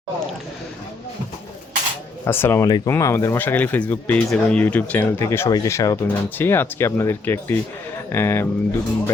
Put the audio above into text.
আসসালামু আলাইকুম। আমাদের মশাখালী ফেসবুক পেজ এবং ইউটিউব চ্যানেল থেকে সবাইকে স্বাগত জানাচ্ছি। আজকে আপনাদেরকে একটি